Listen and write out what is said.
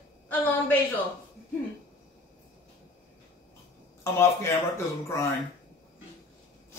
A long basil. I'm off camera because I'm crying.